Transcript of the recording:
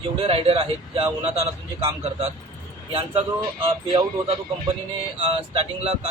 जेवढे रायडर आहेत, ज्या उन्हातानातून जे काम करतात, यांचा जो पे आउट होता तो कंपनीने स्टार्टिंगला.